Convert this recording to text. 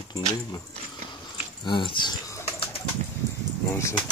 Değil mi? Evet. Maalesef.